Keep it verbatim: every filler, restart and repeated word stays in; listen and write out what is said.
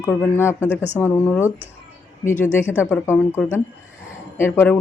করবেন না, আপনাদের কাছে আমার অনুরোধ, ভিডিও দেখে তারপরে কমেন্ট করবেন। এরপরে।